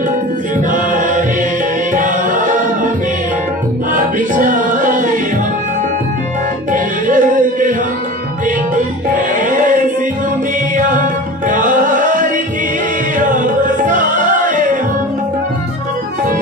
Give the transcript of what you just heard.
सितारे राह में बिछाए हम, मिलके हम एक ऐसी दुनिया प्यार की बसाए हम।